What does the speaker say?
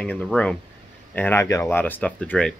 In the room, and I've got a lot of stuff to drape.